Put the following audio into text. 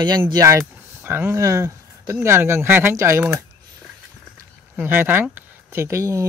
Thời gian dài khoảng tính ra là gần 2 tháng trời mọi người, gần 2 tháng thì cái.